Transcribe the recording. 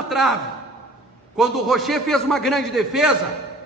Trave, quando o Rochet fez uma grande defesa.